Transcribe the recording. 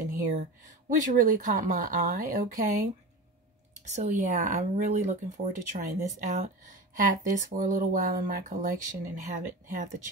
Here, which really caught my eye, okay? So yeah, I'm really looking forward to trying this out. Had this for a little while in my collection and haven't had the